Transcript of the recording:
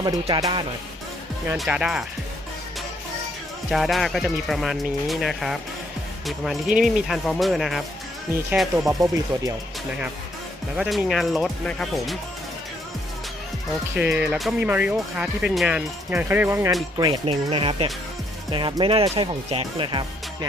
มาดูจาด้าหน่อย งานจาด้า จาด้าก็จะมีประมาณนี้นะครับ มีประมาณนี้ที่นี่ไม่มีTransformer นะครับ มีแค่ตัว Bumblebee ตัวเดียวนะครับ แล้วก็จะมีงานรถนะครับผม โอเค แล้วก็มี Mario Kart ที่เป็นงานเขาเรียกว่างานอีกเกรดหนึ่งนะครับเนี่ยนะครับ ไม่น่าจะใช่ของแจ็คนะครับเนี่ย